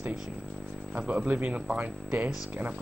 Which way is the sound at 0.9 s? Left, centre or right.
Right.